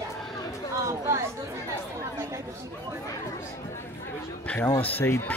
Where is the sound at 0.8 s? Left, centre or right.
Right.